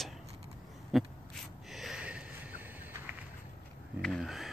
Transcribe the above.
Yeah.